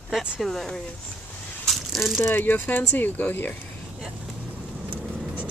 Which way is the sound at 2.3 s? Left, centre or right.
Left.